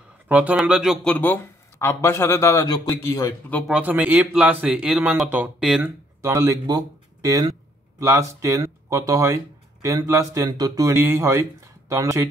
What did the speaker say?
প্রথম আমরা যোগ করব আব্বার সাথে দাদা যোগ করে কি হয়। তো প্রথমে এ প্লাস এ এর মান কত? 10। তো আমরা লিখবো 10 প্লাস 10 কত হয়? 10 প্লাস 10 তো 20 হয়। তো আমরা সেই